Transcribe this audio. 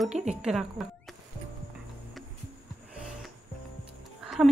দেখতে থাকো। আমি।